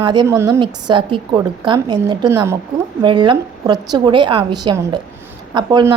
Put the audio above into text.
ആദ്യം ഒന്ന് മിക്സാക്കി കൊടുക്കാം. എന്നിട്ട് നമുക്ക് വെള്ളം കുറച്ചുകൂടെ ആവശ്യമുണ്ട്. അപ്പോൾ.